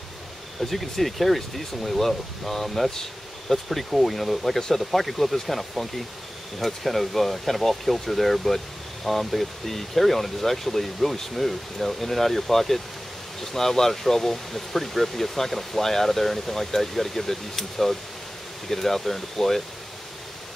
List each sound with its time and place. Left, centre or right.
0.6 s speech: centre
4.6 s speech: centre
4.9 s speech: centre